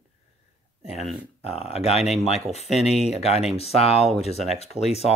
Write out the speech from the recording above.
And a guy named Michael Finney, a guy named Sal, which is an ex-police